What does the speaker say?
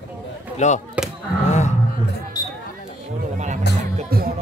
Loh.